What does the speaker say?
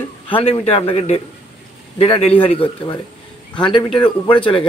100 metre আপনাকে data delivery করতে পারে। 100 মিটারের উপরে চলে গেলে।